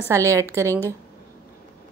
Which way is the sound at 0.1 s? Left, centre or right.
Centre.